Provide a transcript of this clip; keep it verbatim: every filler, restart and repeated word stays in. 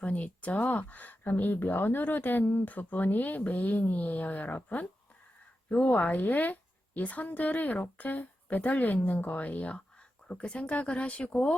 부분이 있죠. 그럼 이 면으로 된 부분이 메인이에요, 여러분. 요 아이의 이 선들이 이렇게 매달려 있는 거예요. 그렇게 생각을 하시고.